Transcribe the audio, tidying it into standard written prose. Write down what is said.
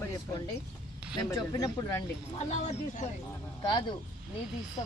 తీసుకోండి, మేము చెప్పినప్పుడు రండి. కాదు, నీ తీసుకో.